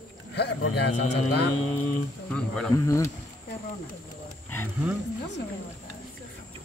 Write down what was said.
Porque la salsa está. Bueno.